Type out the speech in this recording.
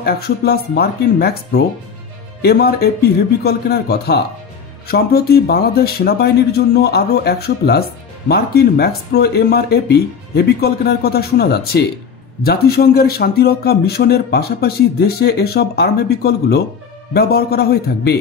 100 plus মার্কিন max pro MRAP হেভিকল কেনার কথা। সম্প্রতি বাংলাদেশ সেনাবাহিনীর জন্য আরও 100 প্লাস মার্কিন max pro MRAP হেভিকল কেনার কথা শোনা যাচ্ছে। জাতিসংঘের শান্তিরক্ষা মিশনের পাশাপাশি দেশে এসব আর্ম হেভিকলগুলো ব্যবহার করা হয়ে থাকবে।